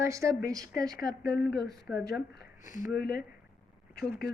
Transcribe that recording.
Arkadaşlar, Beşiktaş kartlarını göstereceğim. Böyle çok.